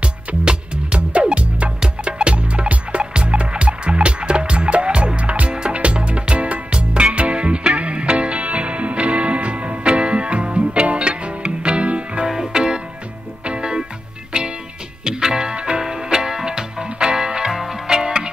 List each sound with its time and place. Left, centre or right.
0.5 s music: right
12.3 s music: centre
17.5 s music: centre
17.8 s music: centre